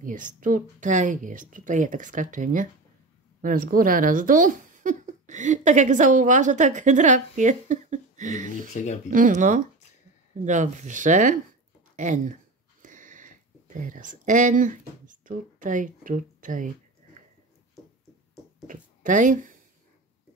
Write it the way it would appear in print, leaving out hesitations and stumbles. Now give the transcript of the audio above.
Jest tutaj, jest tutaj. Ja tak skaczę, nie? Raz góra, raz dół. Tak jak zauważę, tak drapię. Żeby nie przegapić. No. Dobrze. N. Teraz N. Jest tutaj, tutaj, tutaj.